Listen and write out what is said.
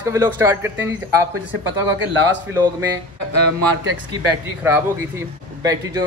का vlog start करते हैं जी। आपको जैसे पता होगा कि लास्ट व्लॉग में मार्क एक्स की बैटरी ख़राब हो गई थी। बैटरी जो